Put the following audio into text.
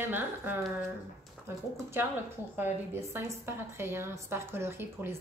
Vraiment, un gros coup de cœur pour les dessins super attrayants, super colorés pour les